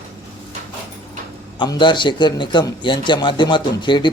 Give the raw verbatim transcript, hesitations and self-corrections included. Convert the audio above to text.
आमदार शेखर निकम यांच्या माध्यमातून खेर्डी.